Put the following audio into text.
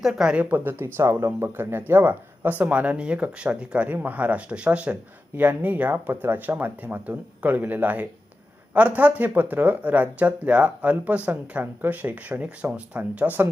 कार्यपद्धतीचा अवलंब करण्यात यावा, असं माननीय कक्षाधिकारी, महाराष्ट्र शासन यांनी या पत्राच्या माध्यमातून कळविलेलं आहे. अर्थात हे पत्र राज्यातल्या अल्पसंख्याक शैक्षणिक संस्थांच्या.